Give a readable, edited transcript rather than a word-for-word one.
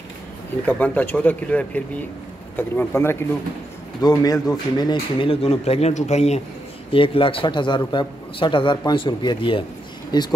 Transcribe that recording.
इनका बनता 14 किलो है, फिर भी तकरीबन 15 किलो। 2 मेल 2 फीमेल हैं, फीमेलें दोनों प्रेग्नेंट उठाई हैं। 1,60,000 रुपये, 60,500 रुपया दिया है इसको।